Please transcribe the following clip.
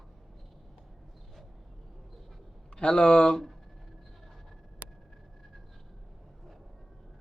Hello.